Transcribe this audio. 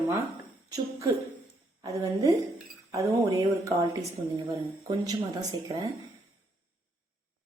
சுக்கு அது வந்து அதுவும் ஒரே ஒரு 1/4 டீஸ்பூன். நீங்கள் பாருங்கள், கொஞ்சமாக தான் சேர்க்குறேன்.